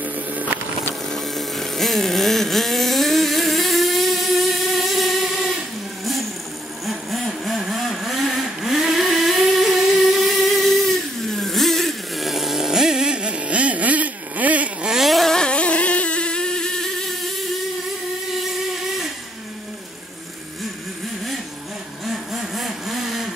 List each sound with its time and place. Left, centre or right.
0.0 s music: right
1.0 s a sound: centre
6.9 s vehicle: centre; by 14.9 s right
14.9 s a sound: centre
15.3 s motorboat: left
22.0 s vehicle: centre